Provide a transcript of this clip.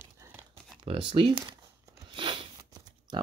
Put a sleeve. That